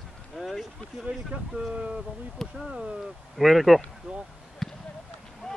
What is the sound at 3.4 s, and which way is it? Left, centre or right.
Speech, centre.